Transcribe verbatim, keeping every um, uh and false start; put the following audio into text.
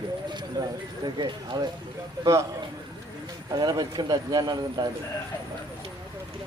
എന്താ ആള് ഇപ്പൊ അങ്ങനെ പരിക്കുണ്ട്, അജ്ഞാനാണ് ഉണ്ടായത്.